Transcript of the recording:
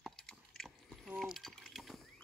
Ho.